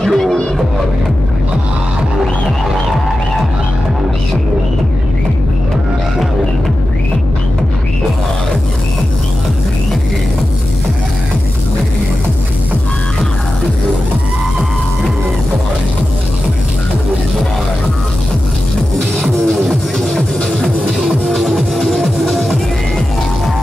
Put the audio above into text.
Your body, your mind, your soul, your soul. Why you need me to feel your body, your mind, your soul, your soul.